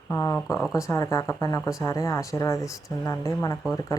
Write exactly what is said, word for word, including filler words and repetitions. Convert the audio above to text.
ఒకసారి కాకపోయినా ఒకసారి ఆశీర్వదిస్తుందండి మన కోరికలు.